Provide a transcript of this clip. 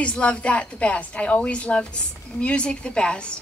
Loved that the best. I always loved music the best.